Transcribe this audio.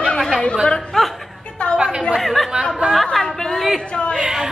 Pakai buat bulu mata. Asal beli. Coy.